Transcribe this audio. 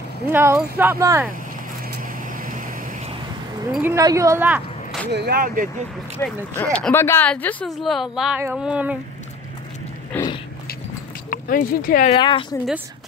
No, stop lying. You know you a lie. You y'all just disrespecting the chair. But guys, this is a little liar woman. When she tell lies, and this.